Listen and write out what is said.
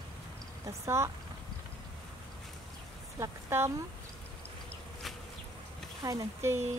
ត្រសក់ ស្លឹកខ្ទឹម ហើយនឹងជី។